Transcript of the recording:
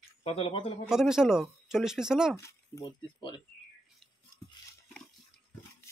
পাতলা পাতলা। কত পিস হলো? 40 পিস হলো? 32 পরে।